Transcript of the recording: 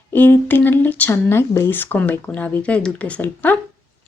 ಈ ರೀತಿನಲ್ಲಿ ಚೆನ್ನಾಗಿ ಬೇಯಿಸ್ಕೊಬೇಕು. ನಾವೀಗ ಇದಕ್ಕೆ ಸ್ವಲ್ಪ.